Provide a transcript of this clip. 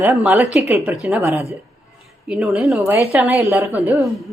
மலச்சிக்கல் பிரச்சனை வராது. இன்னொன்று, நம்ம வயசான எல்லாருக்கும் வந்து